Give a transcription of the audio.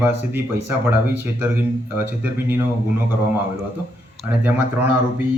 પાસેથી પૈસા પડાવી છેતરપિંડીનો ગુનો કરવામાં આવેલો હતો અને તેમાં ત્રણ આરોપી.